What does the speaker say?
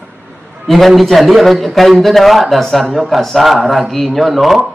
Ya kan, dicaliak kain tu dek awak, dasarnyo kasa, raginyo